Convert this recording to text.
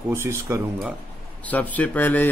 कोशिश करूंगा। सबसे पहले।